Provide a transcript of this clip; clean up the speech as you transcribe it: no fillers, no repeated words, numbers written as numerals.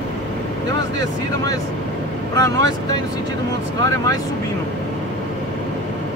Tem umas descidas, mas pra nós que tá indo no sentido Montes Claros é mais subindo.